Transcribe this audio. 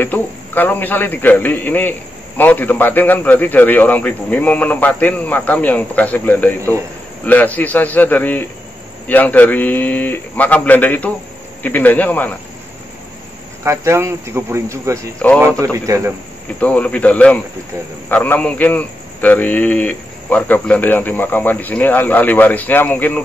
Itu kalau misalnya digali ini mau ditempatin kan berarti dari orang pribumi mau menempatin makam yang bekasnya Belanda itu. Lah sisa-sisa dari yang dari makam Belanda itu dipindahnya kemana? Kadang dikuburin juga sih. Oh, lebih dalam. Itu lebih dalam. Lebih dalam. Karena mungkin dari warga Belanda yang dimakamkan di sini ahli warisnya mungkin.